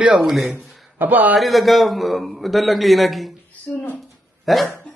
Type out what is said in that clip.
ആവൂലേ? അപ്പൊ ആര് ഇതെല്ലാം ക്ലീൻ ആക്കി? സുനു. ഏ?